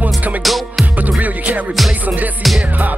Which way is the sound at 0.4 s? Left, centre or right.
Centre.